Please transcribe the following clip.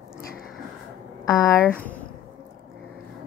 আর।